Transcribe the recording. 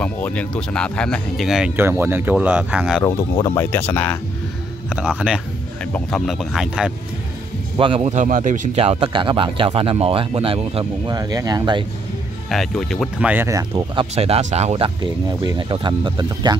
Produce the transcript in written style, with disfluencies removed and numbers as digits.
បងប្អូនយើងទស្សនាថែមណាអញ្ចឹងហើយចូលបងប្អូនយើងចូលខាងរោងទូកងដើម្បីទស្សនាទាំងអស់គ្នាហើយបងធំនឹងបង្ហាញថែម។ Vâng, Bông Thơm TV xin chào tất cả các bạn, chào fan hâm mộ. Bữa nay Bông Thơm cũng ghé ngang đây chùa Chữ Quýt Thmây cả nhà, thuộc ấp Xây Đá, xã Hồ Đắc Kiện, huyện Châu Thành, tỉnh Sóc Trăng.